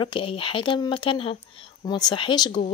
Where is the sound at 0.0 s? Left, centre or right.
Left.